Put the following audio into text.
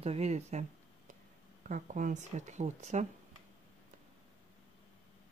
Da vidite kako on svetluca.